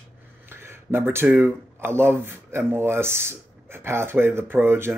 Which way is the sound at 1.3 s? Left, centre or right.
Right.